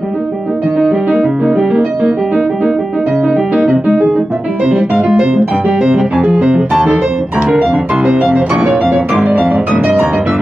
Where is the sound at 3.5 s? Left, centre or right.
Centre.